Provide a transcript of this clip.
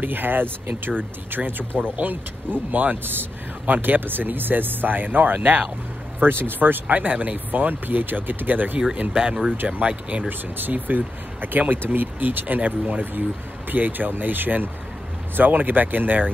He has entered the transfer portal only 2 months on campus, and he says sayonara. Now, first things first, I'm having a fun PHL get-together here in Baton Rouge at Mike Anderson Seafood. I can't wait to meet each and every one of you, PHL Nation. So I want to get back in there and